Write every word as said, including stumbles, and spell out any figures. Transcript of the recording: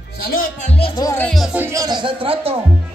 Saludos para los Chorrillos, señores. Ese trato.